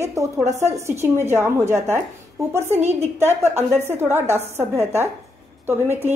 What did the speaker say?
तो थोड़ा सा स्टिचिंग में जाम हो जाता है, ऊपर से नीट दिखता है पर अंदर से थोड़ा डस्ट सब रहता है। तो अभी मैं क्लीन।